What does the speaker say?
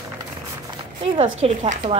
Leave those kitty cats alone.